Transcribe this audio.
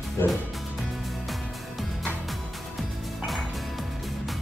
对。